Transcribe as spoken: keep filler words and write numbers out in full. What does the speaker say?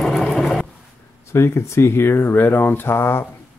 So you can see here, red on top.